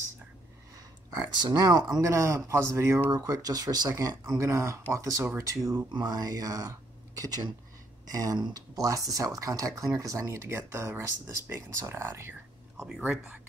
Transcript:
Alright, so now I'm gonna pause the video real quick just for a second. I'm gonna walk this over to my kitchen and blast this out with contact cleaner because I need to get the rest of this baking soda out of here. I'll be right back.